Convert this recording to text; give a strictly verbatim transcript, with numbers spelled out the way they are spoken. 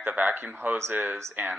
The vacuum hoses and